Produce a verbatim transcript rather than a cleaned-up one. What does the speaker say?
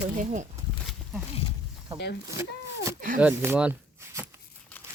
คนให้หู เอิ้นพี่มอน